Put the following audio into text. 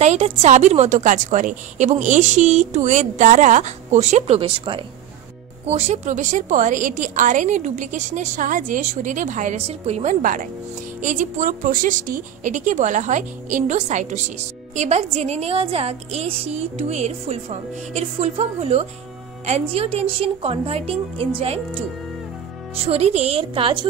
তাই এটা চাবির মতো কাজ করে এবং ACE2 এর দ্বারা কোষে প্রবেশ করে। কোষে প্রবেশের পর এটি RNA ডুপ্লিকেশনের সাহায্যে শরীরে ভাইরাসের পরিমাণ বাড়ায়। এই যে পুরো প্রসেসটি, এটিকে বলা হয় এন্ডোসাইটোসিস। এবার জেনে নেওয়া যাক ACE2 এর ফুল ফর্ম। এর ফুল ফর্ম হলো angiotensin converting enzyme 2। শরীরে এর কাজ।